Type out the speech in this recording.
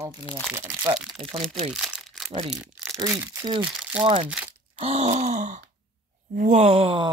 Opening at the end. But the 23. Ready. 3, 2, 1. Whoa.